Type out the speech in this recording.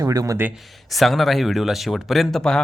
व्हिडिओमध्ये सांगणार आहे. व्हिडिओला शेवटपर्यंत पहा.